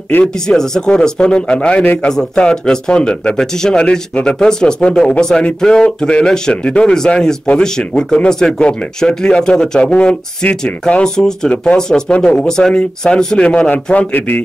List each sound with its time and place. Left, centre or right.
0.2 s speech: centre
13.9 s speech: left